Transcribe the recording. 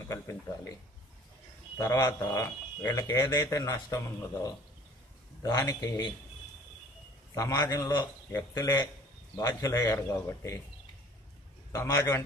కల్పించాలి. తర్వాత వీళ్ళకి ఏదైతే నష్టం ఉన్నదో దానికి సమాజంలో వ్యక్తులే బాధ్యులయ్యారు కాబట్టి సమాజం.